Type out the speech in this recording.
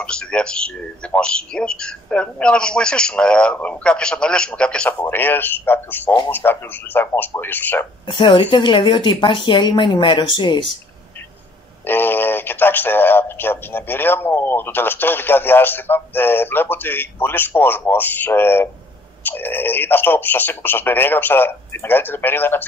Στη Διεύθυνση Δημόσιας Υγείας, για να τους βοηθήσουμε, να λύσουμε κάποιες απορίες, κάποιους φόβους, κάποιους δισταγμούς που ίσως έχουν. Θεωρείτε δηλαδή ότι υπάρχει έλλειμμα ενημέρωσης; Κοιτάξτε, και από την εμπειρία μου το τελευταίο ειδικά διάστημα, βλέπω ότι πολλοί κόσμος, είναι αυτό που σας είπα, που σας περιέγραψα, η μεγαλύτερη μερίδα είναι